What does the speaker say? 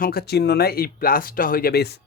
সংখ্যার চিহ্ন নেয়, এই প্লাসটা হয়ে যাবে।